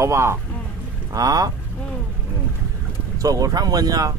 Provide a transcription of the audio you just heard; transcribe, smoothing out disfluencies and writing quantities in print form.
好吧？嗯。啊？嗯。嗯。坐过船没呢？